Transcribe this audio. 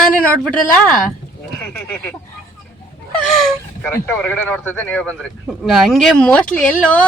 ನೋಡ್ಬಿಟ್ರಲ್ಲ. Correct ಹೊರಗಡೆ ನೋಡ್ತಿದ್ದೆ, ನೀವೇ ಬಂದ್ರಿ. ಹಂಗೆ ಮೋಸ್ಟ್ಲಿ ಎಲ್ಲೋ.